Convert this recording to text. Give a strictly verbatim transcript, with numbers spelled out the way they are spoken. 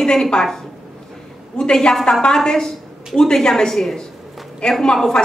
Δεν υπάρχει. Ούτε για αυταπάτες, ούτε για μεσίες. Έχουμε αποφασίσει.